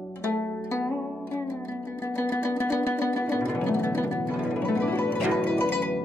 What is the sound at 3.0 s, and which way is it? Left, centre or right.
Music, left.